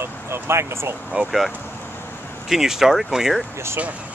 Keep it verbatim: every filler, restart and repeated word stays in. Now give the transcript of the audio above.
a MagnaFlow. Okay. Can you start it? Can we hear it? Yes, sir.